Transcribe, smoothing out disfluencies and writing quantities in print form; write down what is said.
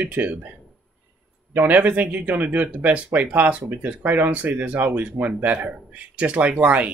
YouTube. Don't ever think you're going to do it the best way possible, because quite honestly, there's always one better. Just like lying.